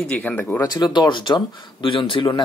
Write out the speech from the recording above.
যে এখানে দেখো, ওরা ছিল 10 জন, দুজন ছিল।